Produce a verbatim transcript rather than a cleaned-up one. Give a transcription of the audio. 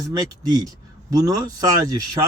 Gezmek değil. Bunu sadece şarj